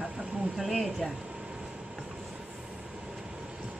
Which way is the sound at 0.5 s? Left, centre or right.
Centre.